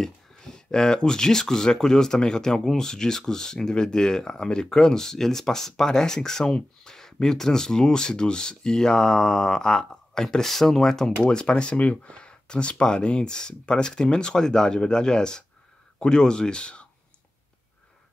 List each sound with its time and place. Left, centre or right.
0.0 s speech: centre
11.2 s speech: left
11.8 s speech: left